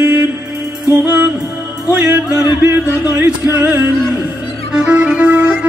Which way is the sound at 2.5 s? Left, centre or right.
Right.